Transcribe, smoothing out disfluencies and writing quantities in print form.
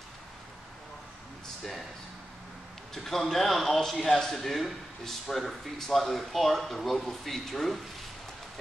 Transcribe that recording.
And stands. To come down, all she has to do is spread her feet slightly apart. The rope will feed through.